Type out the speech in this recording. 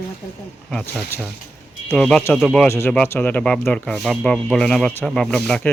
আচ্ছা আচ্ছা, তো বাচ্চা তো বয়স হয়েছে, বাচ্চা তো একটা বাপ দরকার। বাপ বাপ বলে না বাচ্চা, বাপ ডাব ডাকে?